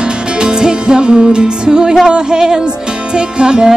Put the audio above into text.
Take the moon into your hands, take a